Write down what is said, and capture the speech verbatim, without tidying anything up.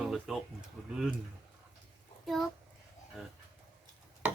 รถจกลื่น จก เออ